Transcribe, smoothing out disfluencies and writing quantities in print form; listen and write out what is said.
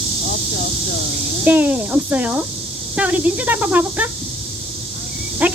없어, 없어. 네, 없어요. 자, 우리 민주도 한번 봐볼까?